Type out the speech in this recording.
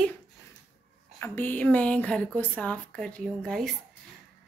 अभी मैं घर को साफ़ कर रही हूँ गाइस।